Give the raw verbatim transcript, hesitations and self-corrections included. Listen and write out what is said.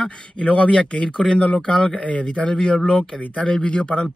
Y luego había que ir corriendo al local, editar el vídeo del blog, editar el vídeo para el